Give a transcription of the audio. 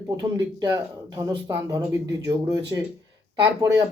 প্রথম দিকটা ধনস্থান, ধনবৃদ্ধির যোগ রয়েছে। তারপরে।